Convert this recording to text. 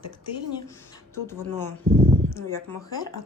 Тактильні. Тут воно, ну, як мохер, а